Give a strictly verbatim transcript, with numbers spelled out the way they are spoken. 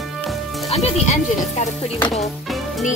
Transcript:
Under the engine, it's got a pretty little neat